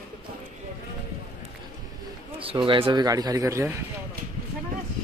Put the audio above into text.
So guys अभी गाड़ी खाली कर रही है।